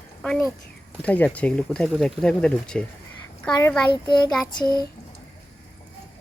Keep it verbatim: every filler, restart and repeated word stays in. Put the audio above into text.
অনেক। কোথায় যাচ্ছে এগুলো? কোথায় কোথায় কোথায় কোথায় ঢুকছে? কারোর বাড়িতে, গাছে।